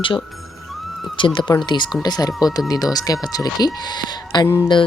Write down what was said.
చింతపండు తీసుకుంటే సరిపోతుంది దోసకాయ పచ్చడికి. అండ్.